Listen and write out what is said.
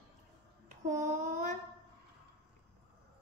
4.